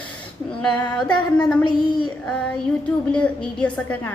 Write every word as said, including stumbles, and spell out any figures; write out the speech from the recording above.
ഉദാഹരണം, നമ്മൾ ഈ യൂട്യൂബിൽ വീഡിയോസൊക്കെ.